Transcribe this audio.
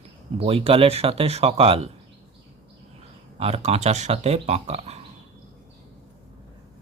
বৈকালের সাথে সকাল আর কাঁচার সাথে পাকা।